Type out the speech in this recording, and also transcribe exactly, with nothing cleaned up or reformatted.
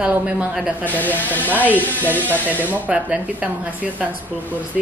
Kalau memang ada kader yang terbaik dari Partai Demokrat dan kita menghasilkan sepuluh kursi.